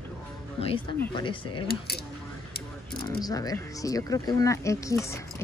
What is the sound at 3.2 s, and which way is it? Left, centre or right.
A woman's voice, centre.